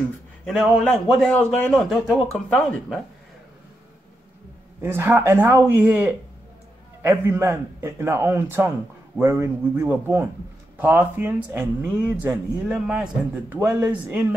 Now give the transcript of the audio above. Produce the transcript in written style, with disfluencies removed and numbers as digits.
In their own language. What the hell is going on? They were confounded, man. How we hear every man in our own tongue wherein we were born. Parthians and Medes and Elamites and the dwellers in